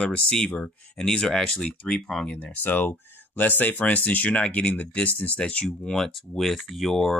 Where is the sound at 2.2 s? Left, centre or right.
Left.